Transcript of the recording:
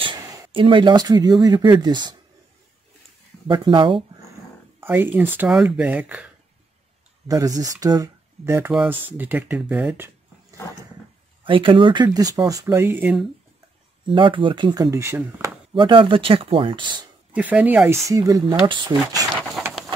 In my last video we repaired this, but now I installed back the resistor that was detected bad. I converted this power supply in not working condition. What are the checkpoints? If any IC will not switch,